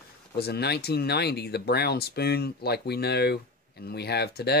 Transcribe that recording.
Was in 1990, the brown spoon like we know and we have today.